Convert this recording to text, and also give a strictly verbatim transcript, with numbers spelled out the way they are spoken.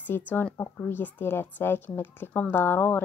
الزيتون وكويس ديال اتاي كما قلت لكم ضروري.